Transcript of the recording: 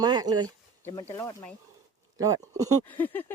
มากเลย แต่มันจะรอดไหม รอด